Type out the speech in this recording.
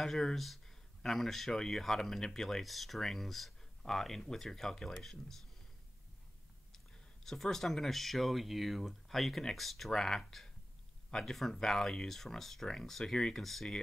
Measures, and I'm going to show you how to manipulate strings with your calculations. So first I'm going to show you how you can extract different values from a string. So here you can see